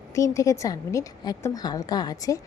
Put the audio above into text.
3 থেকে 4 মিনিট একদম হালকা আছে।